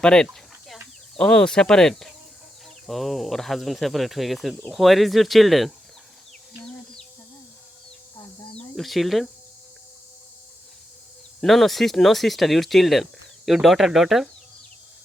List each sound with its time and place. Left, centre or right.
0.0 s speech: centre
8.7 s speech: centre
11.4 s speech: centre